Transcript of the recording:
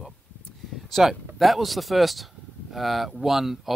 So that was the first one